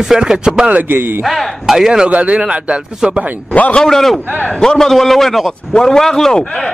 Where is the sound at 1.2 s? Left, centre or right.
Centre.